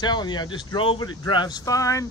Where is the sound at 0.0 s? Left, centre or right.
Centre.